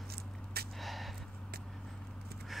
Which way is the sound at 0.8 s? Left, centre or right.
Centre.